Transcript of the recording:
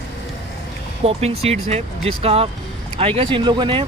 Popping seeds है, जिसका I guess इन लोगों ने।